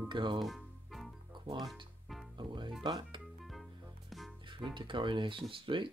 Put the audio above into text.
Go quite a way back. If you're into Coronation Street.